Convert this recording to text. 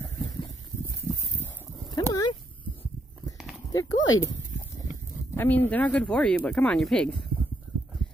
Come on. They're good. I mean, they're not good for you, but come on, you're pigs.